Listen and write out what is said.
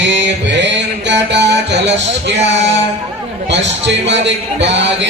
వెంకటాచలస్య పశ్చిమ దిగ్భాగే.